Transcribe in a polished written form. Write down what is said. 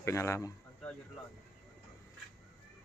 Pengalaman. Mancaji ri langi'.